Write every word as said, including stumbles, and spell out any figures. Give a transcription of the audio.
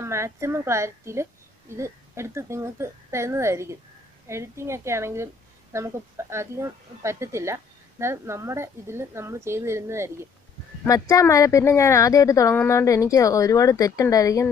Maximum ക്ലാരിറ്റിയിൽ ഇത് എടുത്ത് നിങ്ങൾക്ക് തരുന്നതായിരിക്കും. എഡിറ്റിംഗ് ഒക്കെ ആണെങ്കിലും നമുക്ക് അധികം പറ്റത്തില്ല, എന്നാൽ നമ്മുടെ ഇതിൽ നമ്മൾ ചെയ്തു തരുന്നതായിരിക്കും. മച്ചാന്മാരെ, പിന്നെ ഞാൻ ആദ്യമായിട്ട് തുടങ്ങുന്നതുകൊണ്ട് എനിക്ക് ഒരുപാട് തെറ്റുണ്ടായിരിക്കും.